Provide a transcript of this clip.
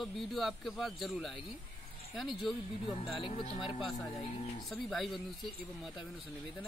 तो वीडियो आपके पास जरूर आएगी, यानी जो भी वीडियो हम डालेंगे वो तुम्हारे पास आ जाएगी। सभी भाई बंधु से एवं माता बहनों से निवेदन।